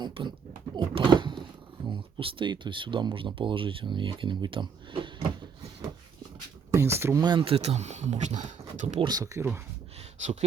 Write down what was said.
Open. Опа. От, пустий, то есть сюди можна положити, ну, які-небудь там інструменти, там можна топор, сокиру. Сокиру.